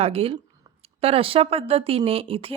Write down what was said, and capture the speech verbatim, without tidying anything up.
लागेल. तर अशा पद्धतीने इथे.